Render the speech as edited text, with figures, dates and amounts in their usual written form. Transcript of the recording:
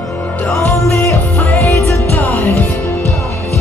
Don't be afraid to dive.